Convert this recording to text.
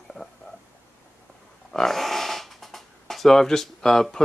Alright. So I've just put